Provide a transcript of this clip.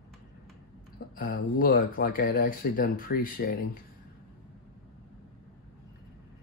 look like I had actually done pre-shading.